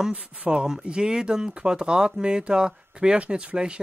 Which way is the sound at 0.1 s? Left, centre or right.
Right.